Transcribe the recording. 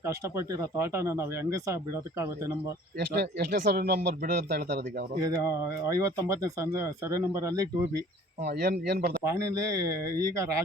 ಕಷ್ಟಪಟ್ಟಿರೋ ತೋಟನ ನಾವು ಹೆಂಗೆ ಸಹ ಬಿಡೋದಕ್ಕಾಗುತ್ತೆ ನಮ್ಮ? ಎಷ್ಟನೇ ಸರ್ವೆ ನಂಬರ್ ಬಿಡು ಅಂತ ಹೇಳ್ತಾ ಇರೋದು ಈಗ ಅವರು? ಇದು 59ನೇ ಸರ್ವೆ ನಂಬರಲ್ಲಿ 2B. ಏನು ಬರ್ತಾ? ಪಾಣಿಲಿ ಈಗ.